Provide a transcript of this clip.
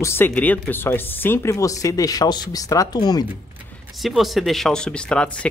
O segredo, pessoal, é sempre você deixar o substrato úmido. Se você deixar o substrato